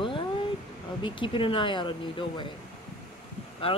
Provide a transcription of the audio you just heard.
What? I'll be keeping an eye out on you, don't worry. I don't